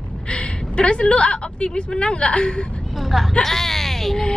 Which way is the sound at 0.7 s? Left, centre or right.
Left.